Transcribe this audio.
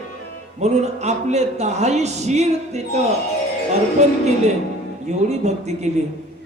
म्हणून आपले दहाही शिर तिथं अर्पण केले, एवढी भक्ती केली.